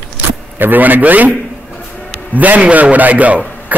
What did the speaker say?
Everyone agree? Then where would I go?